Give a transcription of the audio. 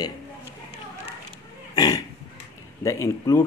The include.